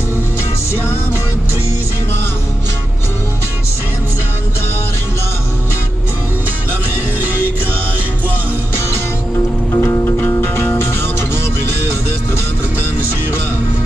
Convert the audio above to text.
Siamo in crisi ma senza andare in là, l'America è qua. In automobile a destra da 30 anni si va.